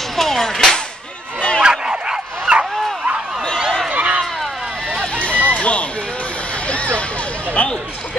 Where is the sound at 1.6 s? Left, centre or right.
Right.